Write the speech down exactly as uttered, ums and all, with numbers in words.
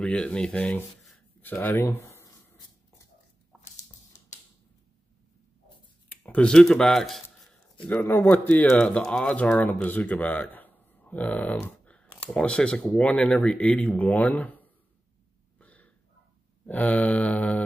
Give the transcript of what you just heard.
We get anything exciting? Bazooka backs. I don't know what the uh, the odds are on a bazooka back. Um, I want to say it's like one in every eighty-one. Uh,